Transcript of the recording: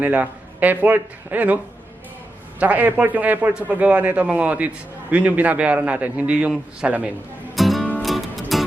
Nila. Effort. Ayan oh. Tsaka effort, yung effort sa paggawa nito, mga otits. Yun yung binabayaran natin, hindi yung salamin.